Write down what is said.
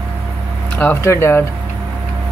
After that,